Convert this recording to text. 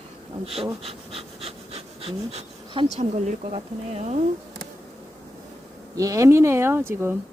그럼 또 한참 걸릴 것 같으네요. 예민해요 지금.